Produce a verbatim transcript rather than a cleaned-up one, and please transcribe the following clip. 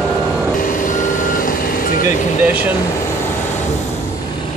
It's in good condition.